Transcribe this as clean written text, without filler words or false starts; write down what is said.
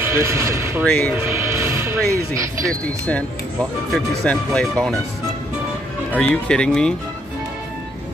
This is a crazy, crazy 50 cent play bonus. Are you kidding me?